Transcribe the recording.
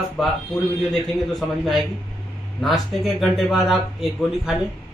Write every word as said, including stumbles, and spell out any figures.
आप पूरी वीडियो देखेंगे तो समझ में आएगी। नाश्ते के एक घंटे बाद आप एक गोली खा लें।